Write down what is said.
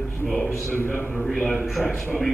Well, obviously we don't want to relay the tracks, but I mean,